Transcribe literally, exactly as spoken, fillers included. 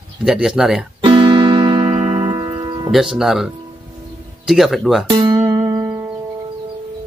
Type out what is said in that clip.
Tiga, tiga senar ya. Kemudian senar tiga fret dua.